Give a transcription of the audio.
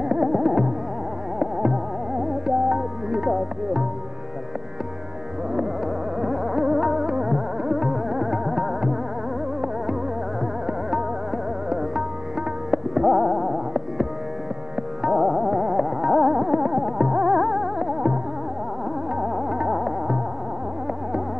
प्यारी बस हो।